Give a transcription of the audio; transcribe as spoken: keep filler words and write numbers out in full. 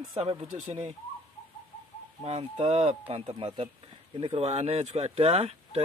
Sampai pucuk sini. Mantap, mantap, mantap. Ini keruaannya juga ada. Dan